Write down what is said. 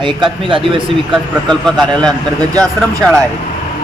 एकात्मिक आदिवासी विकास प्रकल्प कार्यालयाअंतर्गत ज्या आश्रमशाळा आहेत.